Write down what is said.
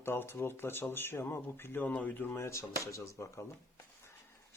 6 voltla çalışıyor ama bu pili ona uydurmaya çalışacağız bakalım.